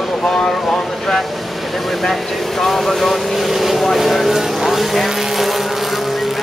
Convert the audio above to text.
Little higher on the track, and then we're back to Kyle Burgoyne on.